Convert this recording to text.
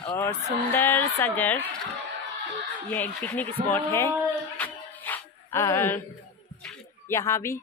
और सुंदर सा घर, ये एक पिकनिक स्पॉट है। और यहाँ भी।